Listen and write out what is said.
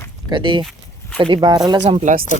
कधी कधी 12ला संपला असता.